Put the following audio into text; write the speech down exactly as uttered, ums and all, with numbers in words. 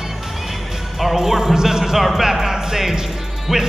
Our award presenters are back on stage with